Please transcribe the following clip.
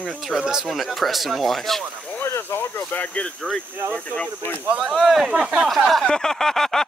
I'm gonna throw this one at Preston. Watch. Why don't we just all go back and get a drink? Yeah, let's go get a beer.